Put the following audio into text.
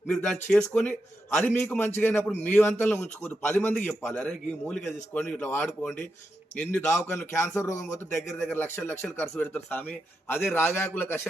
మీరు దాన్ని చేసుకొని అది మీకు మంచిగా అయినప్పుడు మీ వంతల్లో ఉంచుకోవద్దు, 10 మందికి చెప్పాలి, అరే ఈ మూలిక తీసుకోండి, ఇట్లా వాడుకోండి. ఎన్ని దవాఖాన్లు క్యాన్సర్ రోగం పోతే దగ్గర దగ్గర లక్షలు లక్షలు ఖర్చు పెడతారు స్వామి. అదే రాగాకుల కషాయం.